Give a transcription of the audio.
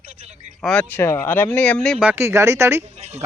আচ্ছা, আর এমনি এমনি বাকি গাড়ি তাড়ি?